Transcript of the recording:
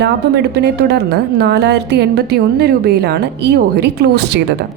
ലാഭമെടുപ്പിനെ തുടർന്ന് 4081 രൂപയിലാണ് ഈ ഓഹരി ക്ലോസ് ചെയ്തത്.